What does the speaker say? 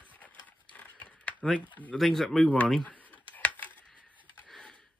I think the things that move on him.